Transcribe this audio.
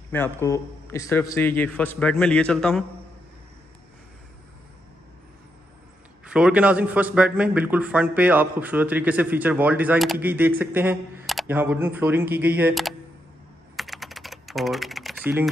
मैं आपको इस तरफ से ये फर्स्ट बेड में लिए चलता हूँ। फ्लोर के नाज़रीन फर्स्ट बेड में बिल्कुल फ्रंट पे आप खूबसूरत तरीके से feature wall design की गई देख सकते हैं। यहाँ वुडन फ्लोरिंग की गई है और सीलिंग।